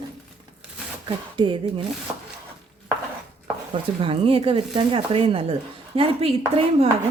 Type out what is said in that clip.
Cut ചെയ്ത് ഇങ്ങനെ കുറച്ച് ഭംഗിയൊക്കെ വരുത്താമെങ്കിൽ അത്രയും നല്ലത്. ഞാനിപ്പോൾ ഇത്രയും ഭാഗം.